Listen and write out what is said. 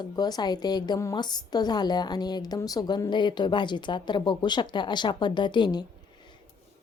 सगळं साहित्य एकदम मस्त झालं आणि एकदम सुगंध येतोय भाजीचा. तर बघू शकता अशा पद्धतीने.